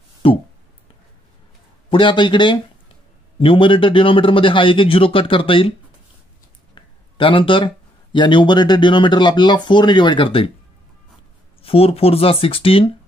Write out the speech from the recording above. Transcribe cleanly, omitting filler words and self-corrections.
To. पुढे आता इकडे न्यूमरेटर डिनॉमिनेटरमध्ये हा एक एक झिरो कट करता येईल. त्यानंतर या न्यूमरेटर डिनॉमिनेटरला आपल्याला फोरने डिवाइड करता येईल. Four four za 16.